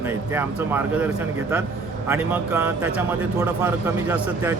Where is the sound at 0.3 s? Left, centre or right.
Centre.